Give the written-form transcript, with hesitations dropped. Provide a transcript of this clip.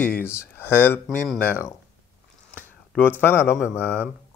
Please help me now. لطفا الان به من.